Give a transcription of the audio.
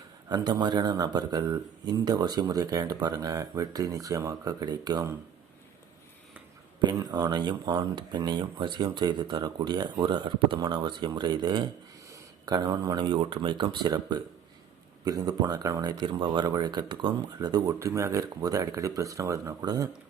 அந்த மாதிரியான நபர்கள் இந்த வசிய முறையை கையாண்டு பாருங்கள், வெற்றி நிச்சயமாக கிடைக்கும். பெண் ஆணையும் ஆண் பெண்ணையும் வசியம் செய்து தரக்கூடிய ஒரு அற்புதமான வசிய முறை இது. கணவன் மனைவி ஒற்றுமைக்கும் சிறப்பு. பிரிந்து போன கணவனை திரும்ப வரவழைக்கிறதுக்கும் அல்லது ஒற்றுமையாக இருக்கும்போது அடிக்கடி பிரச்சனை வருதுன்னா கூட.